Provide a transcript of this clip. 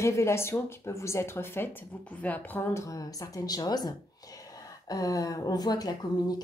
Révélations qui peuvent vous être faites, vous pouvez apprendre certaines choses. On voit que la communication